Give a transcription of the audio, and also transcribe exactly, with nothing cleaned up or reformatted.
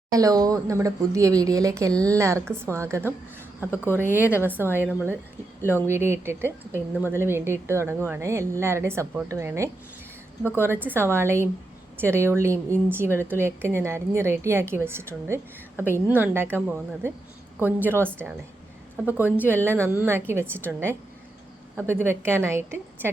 Hello, നമ്മുടെ പുതിയ വീഡിയോയിലേക്ക് എല്ലാവർക്കും സ്വാഗതം. അപ്പോൾ കുറേ ദിവസമായി നമ്മൾ ലോങ് വീഡിയോ ഇട്ടിട്ട്, അപ്പോൾ ഇന്ന് മുതൽ വീണ്ടും ഇട്ട് തുടങ്ങുവാണ്. എല്ലാവരുടെയും സപ്പോർട്ട് വേണേ. അപ്പോൾ കുറച്ച് സവാളയും ചെറിയ ഉള്ളിയും ഇഞ്ചി വെളുത്തുള്ളിയൊക്കെ ഞാൻ അരിഞ്ഞ് റെഡിയാക്കി വെച്ചിട്ടുണ്ട്. അപ്പോൾ ഇന്നുണ്ടാക്കാൻ പോകുന്നത് കൊഞ്ച് റോസ്റ്റാണ്. അപ്പോൾ കൊഞ്ചും എല്ലാം നന്നാക്കി വെച്ചിട്ടുണ്ട്. അപ്പോൾ ഇത് വെക്കാനായിട്ട്.